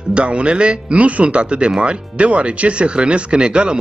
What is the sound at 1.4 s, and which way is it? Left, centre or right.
Speech, right.